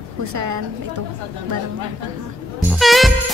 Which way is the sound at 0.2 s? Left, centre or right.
Right.